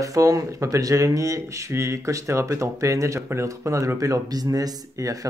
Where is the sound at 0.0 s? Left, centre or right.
Right.